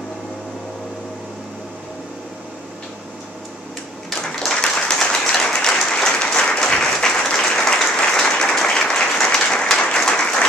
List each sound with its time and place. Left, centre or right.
4.5 s applause: centre